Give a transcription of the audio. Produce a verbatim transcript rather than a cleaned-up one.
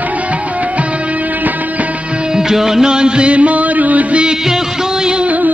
جانان ز ما روزی که خدایم.